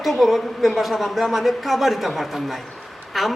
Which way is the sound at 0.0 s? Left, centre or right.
Centre.